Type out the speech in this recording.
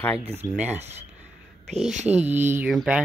Hide this mess. Patiently, you're embarrassed.